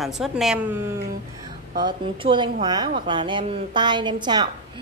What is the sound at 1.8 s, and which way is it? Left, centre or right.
A woman's voice, centre.